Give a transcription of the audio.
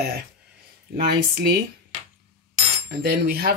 Nicely. And then we have